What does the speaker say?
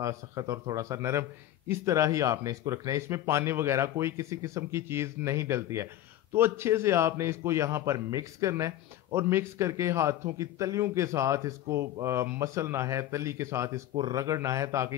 सख्त और थोड़ा सा नरम, इस तरह ही आपने इसको रखना है। इसमें पानी वगैरह कोई किसी किस्म की चीज़ नहीं डलती है। तो अच्छे से आपने इसको यहाँ पर मिक्स करना है और मिक्स करके हाथों की तलियों के साथ इसको मसलना है, तली के साथ इसको रगड़ना है ताकि।